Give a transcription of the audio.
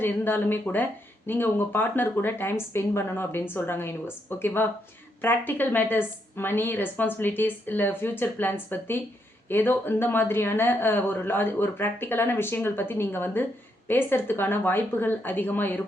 இருந்தாலுமே கூட நீங்கள் உங்கள் பார்ட்னர் கூட டைம் ஸ்பெண்ட் பண்ணணும் அப்படின்னு சொல்கிறாங்க யூனிவர்ஸ். ஓகேவா? ப்ராக்டிக்கல் மேட்டர்ஸ், மணி, ரெஸ்பான்சிபிலிட்டிஸ் இல்லை ஃப்யூச்சர் பிளான்ஸ் பற்றி ஏதோ இந்த மாதிரியான ஒரு ப்ராக்டிக்கலான விஷயங்கள் பற்றி நீங்கள் வந்து பேசுகிறதுக்கான வாய்ப்புகள் அதிகமாக இருக்கும்.